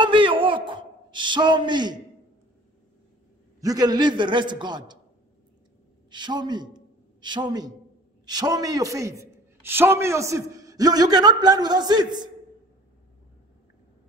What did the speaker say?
Me your walk. Show me. You can leave the rest to God. Show me. Show me. Show me your faith. Show me your seeds. You cannot plant without seeds.